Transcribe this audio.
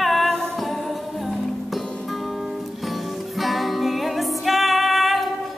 Find me in the sky.